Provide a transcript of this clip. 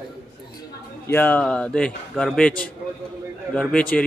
Ia de garbage area.